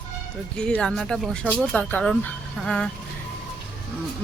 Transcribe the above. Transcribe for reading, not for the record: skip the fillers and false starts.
তো গিয়ে রান্নাটা বসাবো, তার কারণ।